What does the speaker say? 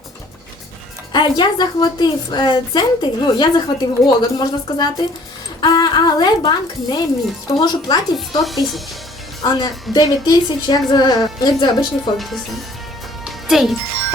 Я захватив центр, ну, я захватив город, можна сказати, але банк не мій, того що платять 100 тисяч, а не 9 тисяч, як за обичні фортреси. Цей.